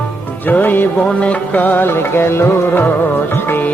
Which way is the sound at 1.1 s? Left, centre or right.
Centre.